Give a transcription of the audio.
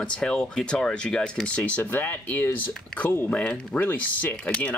Mattel guitar, as you guys can see. So that is cool, man. Really sick. Again,